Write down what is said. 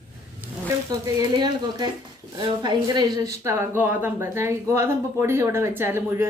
എലികൾക്കൊക്കെ ഭയങ്കര ഇഷ്ടമാണ് ഗോതമ്പ്. ഞാൻ ഈ ഗോതമ്പ് പൊടി ഇവിടെ വെച്ചാൽ മുഴുവൻ.